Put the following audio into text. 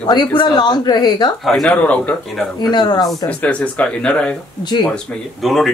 और ये पूरा लॉन्ग रहेगा, इनर और आउटर, इनर और आउटर। इस तरह से इसका इनर आएगा जी, और इसमें ये दोनों।